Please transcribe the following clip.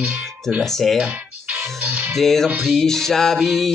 De la serre, des amplis.